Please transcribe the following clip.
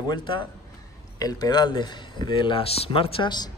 Vuelta el pedal de las marchas.